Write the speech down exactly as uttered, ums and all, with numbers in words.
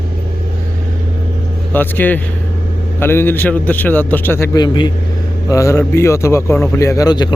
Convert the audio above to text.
তো আজকে কালীগঞ্জ ইলিশার উদ্দেশ্যে রাত দশটায় থাকবে এমভি রাজারহাট বি অথবা কর্ণফুলী এগারো, যে কোনো।